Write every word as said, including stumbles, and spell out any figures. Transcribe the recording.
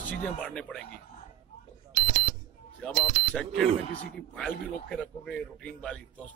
चीजें बांटनी पड़ेंगी। जब आप सेक्रेटरीट में किसी की फाइल भी रोक के रखोगे रूटीन वाली तो।